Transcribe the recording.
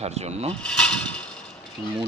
জন্য। মূল।